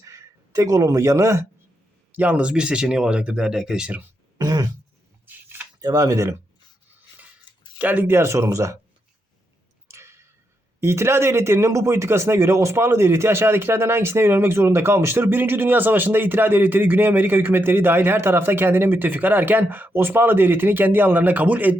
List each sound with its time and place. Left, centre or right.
0.0 s speech: right
2.1 s speech: right
4.4 s throat clearing: right
5.2 s a sound: right
5.8 s speech: right
7.8 s speech: right
8.1 s speech: right
9.9 s a sound: right
10.8 s speech: right